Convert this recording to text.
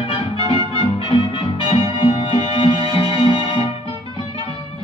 (no speech)